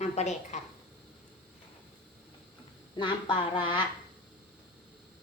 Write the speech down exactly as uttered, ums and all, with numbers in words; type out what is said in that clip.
น้ำปลาแดกค่ะ น้ำปลาร้า